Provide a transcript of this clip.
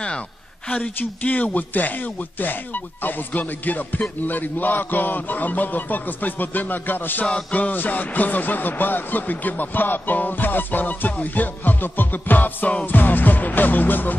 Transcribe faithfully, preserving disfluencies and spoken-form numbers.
Now, how did you deal with that? Deal with that. Deal with that. I was gonna get a pit and let him lock on a motherfucker's face, but then I got a shotgun. Cause I'd rather buy a clip and get my pop on. That's why I'm strictly hip hop, don't fuck with pop songs. I'm from the level when the